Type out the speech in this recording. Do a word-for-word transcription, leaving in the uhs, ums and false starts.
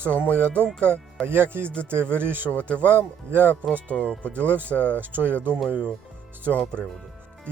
Моя думка. Як їздити, вирішувати вам. Я просто поділився, що я думаю з цього приводу.